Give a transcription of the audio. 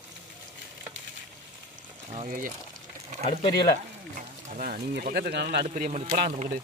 அடுப்பெரியல. அதான் நீங்கள் பக்கத்துல இருக்கனால அடுப்பெரிய மாட்டேன். போடா அந்த பக்கத்து.